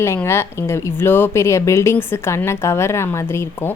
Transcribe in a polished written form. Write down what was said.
இல்லைங்க, இங்கே இவ்வளோ பெரிய பில்டிங்ஸு கண்ணை கவர்ற மாதிரி இருக்கும்.